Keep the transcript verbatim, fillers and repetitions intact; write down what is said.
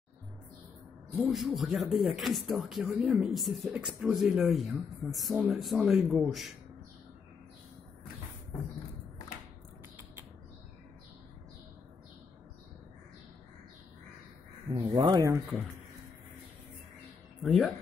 Bonjour, regardez, il y a Christophe qui revient, mais il s'est fait exploser l'œil, hein. Enfin, son, son œil gauche. On voit rien, quoi. On y va?